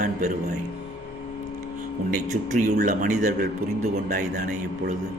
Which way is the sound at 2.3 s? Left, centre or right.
Right.